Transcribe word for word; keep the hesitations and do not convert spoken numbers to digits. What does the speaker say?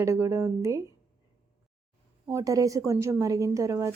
కూడా ఉంది. వాటర్ వేసి కొంచెం మరిగిన తర్వాత.